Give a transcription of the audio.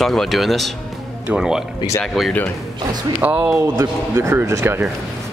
Talk about doing this. Doing what? Exactly what you're doing. Oh, sweet. Oh, the crew just got here.